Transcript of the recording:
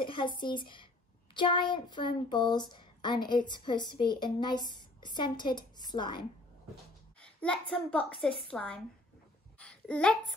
It has these giant foam balls and it's supposed to be a nice scented slime. Let's unbox this slime. Let's